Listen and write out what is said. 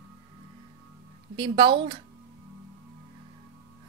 Being bold.